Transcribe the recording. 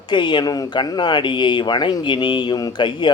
எனும் கண்ணாடியை வணங்கி நீயும் கையா.